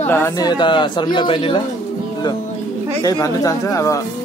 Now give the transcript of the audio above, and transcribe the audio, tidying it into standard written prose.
ल अनि यता शर्मिला बहिनीलाई ल केही भन्न चाहन्छ अब?